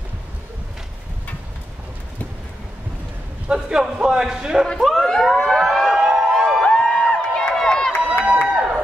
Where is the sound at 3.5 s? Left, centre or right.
Centre.